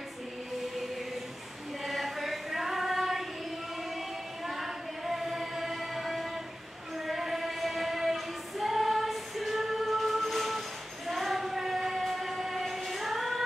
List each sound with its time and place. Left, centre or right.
1.9 s choir: centre
4.5 s a sound: centre
7.1 s singing: centre
11.1 s train: centre